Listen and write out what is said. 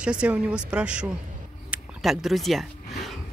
Сейчас я у него спрошу. Так, друзья.